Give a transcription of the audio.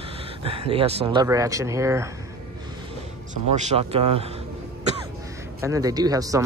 They have some lever action here, some more shotgun, and then they do have some.